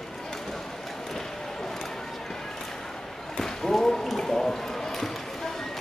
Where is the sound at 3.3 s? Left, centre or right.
Centre.